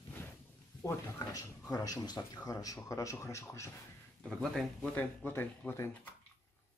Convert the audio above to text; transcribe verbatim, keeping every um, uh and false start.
Вот так, хорошо. Хорошо, мой сладкий, хорошо, хорошо, хорошо, хорошо. Давай, глотаем, глотаем, глотаем, глотаем.